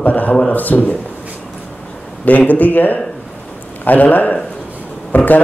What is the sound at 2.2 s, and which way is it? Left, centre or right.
A man's voice, left.